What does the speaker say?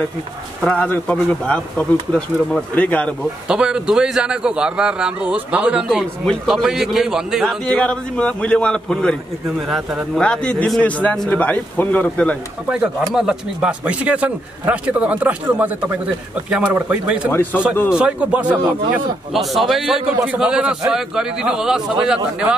थिएँ, तर आज तपाईँको भाव, तपाईँको कुरा सुनेर मलाई धेरै गाह्रो भयो। तपाईँहरू दुवैजनाको घरबार राम्रो होस्। बाबुरामजी, तपाईँले केही भन्दै राति 11 बजी मैले उहाँलाई फोन गरेँ। एकदमै रातारात राति दिल्ली जानेले भाइ फोन गर त्यसलाई। तपाईँको घरमा लक्ष्मी बास भइसकेका छन्। राष्ट्रिय तथा अन्तर्राष्ट्रिय रूपमा चाहिँ तपाईँको चाहिँ क्यामेराबाट कैद भएका छन्। 100को वर्ष सबैले मुठी खोलेर सहयोग गरिदिनु होला। सबैलाई धन्यवाद।